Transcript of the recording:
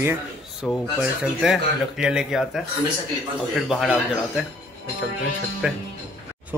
सो ऊपर चलते हैं, लकड़ियाँ लेके आते हैं और फिर बाहर आग जलाते हैं, फिर चलते हैं छत पे। सो।